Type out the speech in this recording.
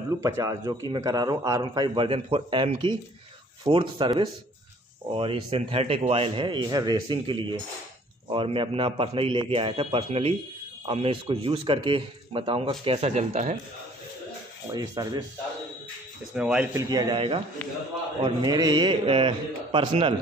50, जो कि मैं करा रहा हूँ R15 version 4M की फोर्थ सर्विस। और ये सिंथेटिक ऑयल है, ये है रेसिंग के लिए और मैं अपना पर्सनली लेके आया था पर्सनली। अब मैं इसको यूज़ करके बताऊंगा कैसा चलता है। और ये सर्विस, इसमें ऑयल फिल किया जाएगा। और मेरे ये पर्सनल।